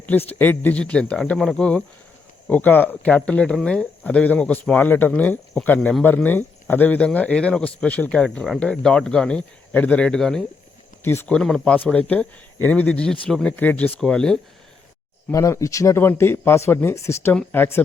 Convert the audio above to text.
At least 8 digit length, అంటే మనకు ఒక క్యాపిటల్ లెటర్ని, అదేవిధంగా ఒక స్మాల్ లెటర్ని, ఒక నెంబర్ని, అదేవిధంగా ఏదైనా ఒక స్పెషల్ క్యారెక్టర్ అంటే డాట్ కానీ at the rate కానీ తీసుకొని మన పాస్వర్డ్ అయితే 8 డిజిట్స్ లోపునే క్రియేట్ చేసుకోవాలి. మనం ఇచ్చినటువంటి పాస్వర్డ్ని సిస్టమ్ యాక్సెప్ట్.